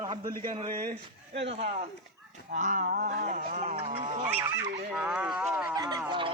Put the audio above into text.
হাত ধরলি কেন রে? এ চাচা।